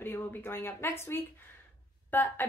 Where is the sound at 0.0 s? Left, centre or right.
Left.